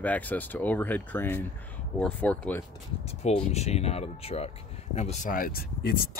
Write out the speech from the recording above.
Access to overhead crane or forklift to pull the machine out of the truck. And besides, it's